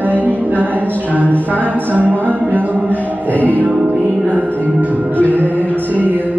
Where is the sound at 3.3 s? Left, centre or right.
Left.